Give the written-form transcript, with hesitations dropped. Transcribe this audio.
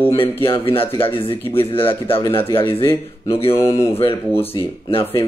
Ou menm ki anvi natiralize, ki Brezil la ki ta vle natiralize, nou gen yon nouvèl pou ou osi. Nan fen.